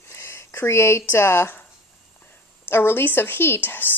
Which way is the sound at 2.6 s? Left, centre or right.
Left.